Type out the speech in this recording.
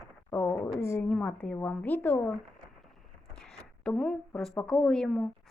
знімати вам відео. Тому розпаковуємо.